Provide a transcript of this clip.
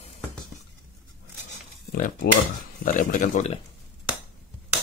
Leveler dari American Tool ini.